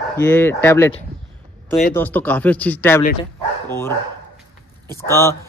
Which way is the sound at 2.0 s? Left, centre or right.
Centre.